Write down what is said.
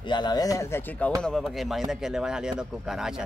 Y a la vez se achica uno, pues, porque imagina que le van saliendo cucarachas.